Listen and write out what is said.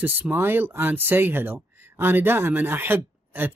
To smile and say hello. أنا دائما أحب.